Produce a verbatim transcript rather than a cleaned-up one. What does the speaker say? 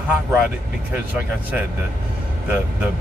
Hot rod it because, like I said, the, the, the